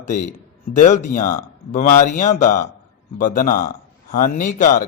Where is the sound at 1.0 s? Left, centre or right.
Left.